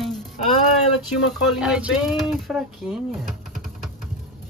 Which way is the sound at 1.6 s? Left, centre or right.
Centre.